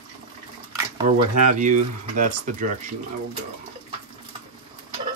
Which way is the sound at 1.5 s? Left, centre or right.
Right.